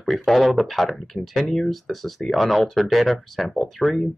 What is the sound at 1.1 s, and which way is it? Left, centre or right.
Speech, left.